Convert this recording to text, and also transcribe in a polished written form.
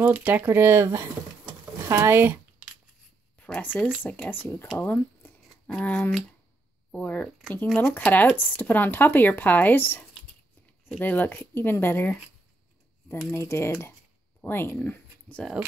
Little decorative pie presses, I guess you would call them, for making little cutouts to put on top of your pies so they look even better than they did plain. So.